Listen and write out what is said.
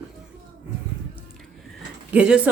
Gece.